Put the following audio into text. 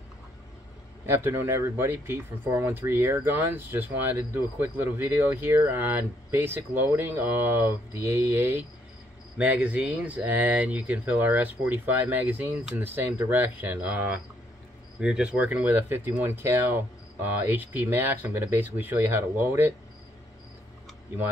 Afternoon, everybody. Pete from 413 Airguns. Just wanted to do a quick little video here on basic loading of the AEA magazines, and you can fill our S45 magazines in the same direction. We are just working with a 51 cal HP Max. I'm going to basically show you how to load it. You want